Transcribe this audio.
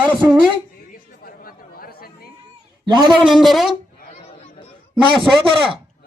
వారసుని, యాదవులందరూ నా సోదర.